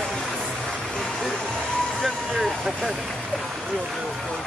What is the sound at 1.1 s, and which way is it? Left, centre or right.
Music, centre.